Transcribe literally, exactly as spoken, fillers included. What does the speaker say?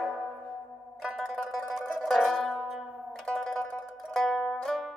(no speech)